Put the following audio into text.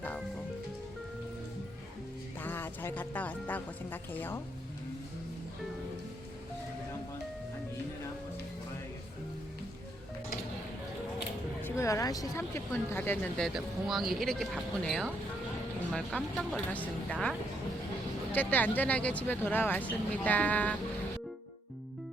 나오고 다 잘 갔다 왔다고 생각해요. 한번 한 2년에 한 번씩 돌아야겠어요. 지금 11시 30분 다 됐는데도 공항이 이렇게 바쁘네요. 정말 깜짝 놀랐습니다. 어쨌든 안전하게 집에 돌아왔습니다.